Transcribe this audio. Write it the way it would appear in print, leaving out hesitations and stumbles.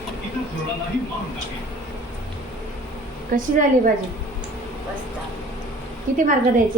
कशी झाली भाजी? मस्त. किती मार्क द्यायचे?